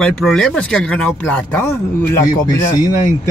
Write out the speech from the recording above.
El problema es que han ganado plata. La piscina.